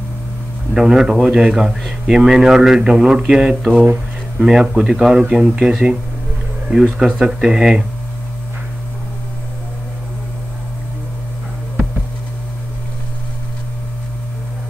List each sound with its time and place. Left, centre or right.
0.7 s a man's voice: centre
3.7 s a man's voice: right